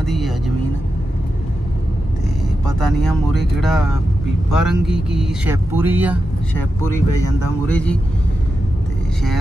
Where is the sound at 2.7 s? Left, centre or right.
Centre.